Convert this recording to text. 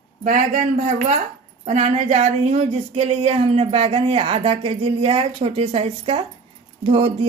बैगन भरवा बनाने जा रही हूँ, जिसके लिए हमने बैगन ये आधा केजी लिया है, छोटे साइज़ का, धो दिया।